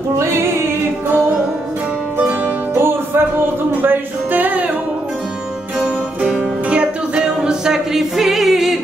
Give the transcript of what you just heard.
Suplico, por favor, de um beijo teu, que é tudo eu me sacrifico.